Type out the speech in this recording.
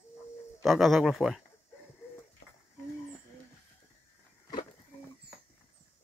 Toca as águas pra fora.